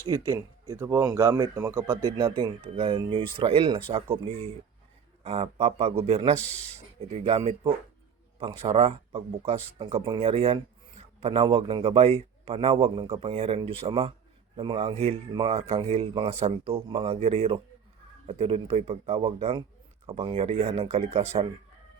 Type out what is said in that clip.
18. Ito po ang gamit ng mga kapatid natin taga New Israel na sakop ni Papa Gobernas. Ito yung gamit po pangsara, pagbukas ng kapangyarihan, panawag ng gabay, panawag ng kapangyarihan ng Diyos Ama, ng mga anghel, mga arkanghel, mga santo, mga gerero. At ito din po ay pagtawag ng kapangyarihan ng kalikasan.